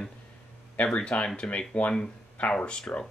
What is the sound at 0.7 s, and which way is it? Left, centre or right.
Speech, left.